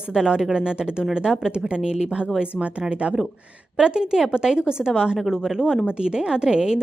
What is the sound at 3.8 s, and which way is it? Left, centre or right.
Speech, right.